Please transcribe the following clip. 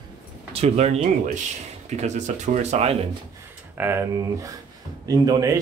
To learn English because it's a tourist island, and Indonesia.